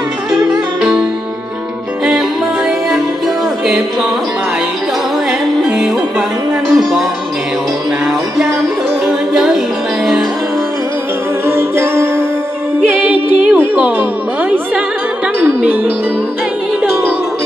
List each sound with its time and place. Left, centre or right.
0.3 s music: centre
5.6 s music: centre
9.0 s music: centre
11.4 s music: right
12.9 s music: centre
15.4 s music: centre